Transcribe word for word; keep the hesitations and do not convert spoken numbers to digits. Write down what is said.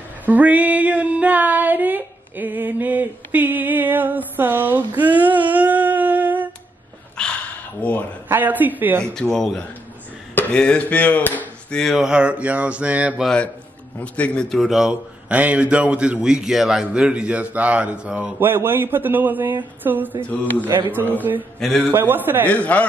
Reunited and it feels so good. Ah, water. How your teeth feel? H two O. Yeah, it feels still hurt, you know what I'm saying? But I'm sticking it through though. I ain't even done with this week yet, like literally just started, so. Wait, when you put the new ones in? Tuesday? Every Tuesday, bro. Tuesday? And this, Wait, what's today? This hurt.